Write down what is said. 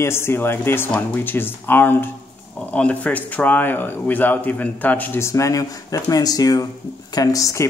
ESC like this one, which is armed on the first try without even touch this menu, that means you can skip.